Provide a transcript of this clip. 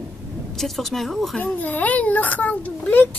Het zit volgens mij hoger. Een hele grote blik.